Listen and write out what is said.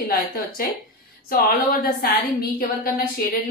ఇలా అయితే వచ్చాయి. So all over the sari మీకు ఎవరికన్నా షేడెడ్.